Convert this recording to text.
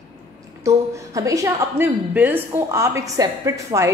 तो हमेशा अपने बिल्स को आप एक सेपरेट फाइल।